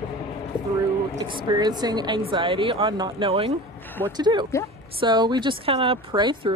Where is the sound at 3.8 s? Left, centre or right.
Centre.